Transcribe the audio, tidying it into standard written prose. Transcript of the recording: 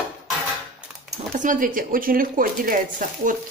Посмотрите, очень легко отделяется от